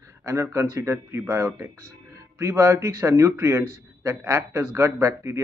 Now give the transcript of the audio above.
and are considered prebiotics. Prebiotics are nutrients that act as gut bacteria.